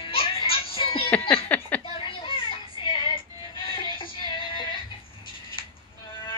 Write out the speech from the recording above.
That's actually not the real.